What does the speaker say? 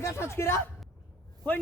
ঠাস কিরা।